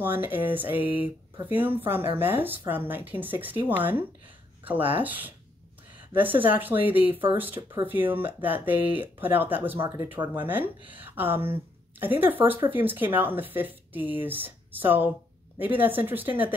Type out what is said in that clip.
One is a perfume from Hermes from 1961, Caleche. This is actually the first perfume that they put out that was marketed toward women. I think their first perfumes came out in the 50s, so maybe that's interesting that